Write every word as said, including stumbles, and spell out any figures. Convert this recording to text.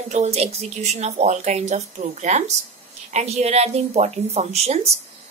Controls execution of all kinds of programs. And here are the important functions.